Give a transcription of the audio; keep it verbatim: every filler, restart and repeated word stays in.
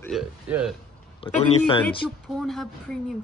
Yeah, yeah. Like But then you get OnlyFans. your Pornhub Premium.